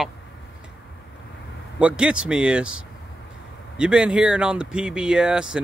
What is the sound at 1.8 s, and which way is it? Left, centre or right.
Speech, centre.